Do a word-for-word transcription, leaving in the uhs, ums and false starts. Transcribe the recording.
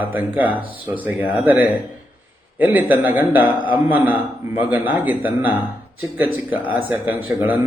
ಆತಂಕ ಸೊಸೆಗೆ. ಆದರೆ ಎಲ್ಲಿ ತನ್ನ ಗಂಡ ಅಮ್ಮನ ಮಗನಾಗಿ ತನ್ನ ಚಿಕ್ಕ ಚಿಕ್ಕ ಆಸೆ ಆಕಾಂಕ್ಷೆಗಳನ್ನು.